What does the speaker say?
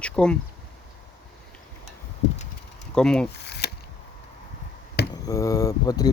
Кому потрібно.